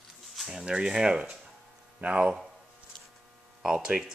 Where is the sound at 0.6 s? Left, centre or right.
Centre.